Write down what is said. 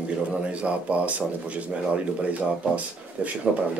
Vyrovnaný zápas, anebo že jsme hráli dobrý zápas, to je všechno pravda.